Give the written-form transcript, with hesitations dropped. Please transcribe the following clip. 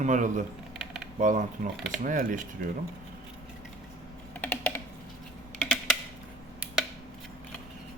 Numaralı bağlantı noktasına yerleştiriyorum.